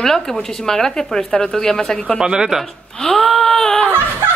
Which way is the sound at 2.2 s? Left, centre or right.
Centre.